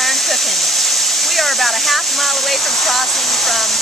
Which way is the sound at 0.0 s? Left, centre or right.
Centre.